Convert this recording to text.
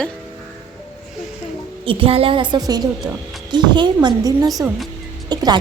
इथे आल्यावर असं फील होतं की हे मंदिर नसून एक.